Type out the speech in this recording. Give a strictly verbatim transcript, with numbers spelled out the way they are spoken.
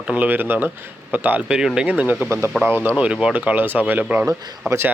കോട്ടണിൽ വരുന്നതാണ്. അപ്പോൾ താല്പര്യം ഉണ്ടെങ്കിൽ നിങ്ങൾക്ക് ബന്ധപ്പെടാവുന്നതാണ്. ഒരുപാട് കളേഴ്സ് അവൈലബിൾ ആണ്. അപ്പോൾ.